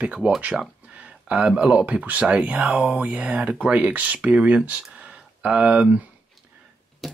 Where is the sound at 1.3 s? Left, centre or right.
Centre.